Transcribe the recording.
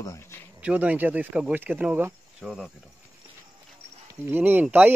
14 inch है, तो इसका गोश्त कितना होगा? 14 किलो। ये नहीं, इंतहाई।